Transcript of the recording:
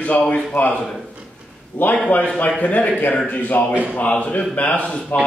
Is always positive. Likewise, my kinetic energy is always positive. Mass is positive.